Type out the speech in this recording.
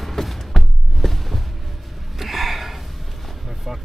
Oh, fuck.